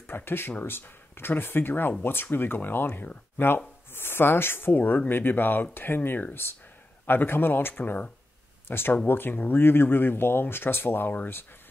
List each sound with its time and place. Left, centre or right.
0.0 s speech: left
4.7 s speech: left
8.6 s speech: left